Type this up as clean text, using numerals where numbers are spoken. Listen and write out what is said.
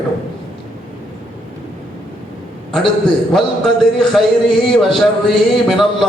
அடுத்து வல் கதிரி ஹைரிஹி வஷர்ரிஹி மினல்லாஹ்.